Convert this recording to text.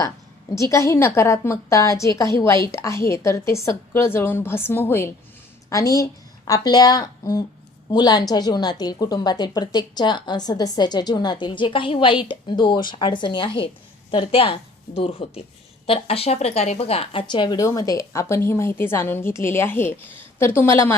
जी काही नकारात्मकता, जे काही वाईट आहे तर ते सगळं जळून भस्म होईल आणि आपल्या मुलांच्या जीवनातील, कुटुंबातील प्रत्येकच्या सदस्याच्या जीवनातील जे काही वाईट दोष, अडचणी आहेत तर त्या दूर होतील. तर अशा प्रकारे बघा आजच्या व्हिडिओमध्ये आपण ही माहिती जाणून घेतलेली आहे. तर तुम्हाला